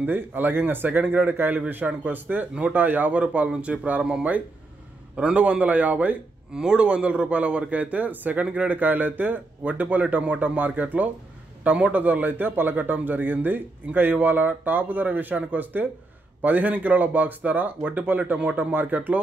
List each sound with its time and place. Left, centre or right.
0.0 s a man's voice: right
6.5 s a man's voice: centre
18.7 s a man's voice: right